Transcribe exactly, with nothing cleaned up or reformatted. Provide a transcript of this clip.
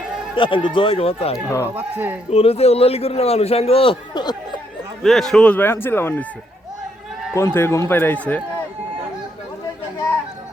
আঙ্গো জয় গো চাই। হ্যাঁ। ওরে যে ওলালি করে না মানুষ আঙ্গো। এ সবুজ ভাই আনছিলাম আমার নিচে, কোন থেকে ঘুম পাইরাইছে।